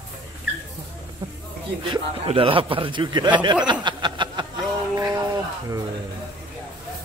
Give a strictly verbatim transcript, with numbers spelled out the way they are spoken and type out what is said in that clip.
Udah lapar juga ya. Lapar. Ya Allah. Hmm.